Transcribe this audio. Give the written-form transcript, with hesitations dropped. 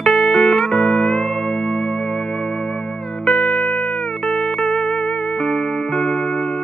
(no speech)